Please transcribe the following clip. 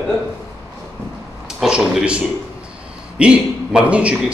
Да? Вот что он нарисует. И магнитчик.